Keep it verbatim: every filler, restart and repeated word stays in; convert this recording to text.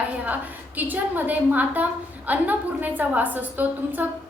आहे हा. किचनमध्ये माता अन्नपूर्णेचा वास असतो. तुमचा.